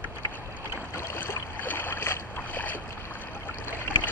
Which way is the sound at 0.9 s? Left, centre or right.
Left.